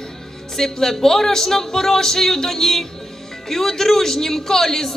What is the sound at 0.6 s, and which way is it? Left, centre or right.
A woman's voice, centre.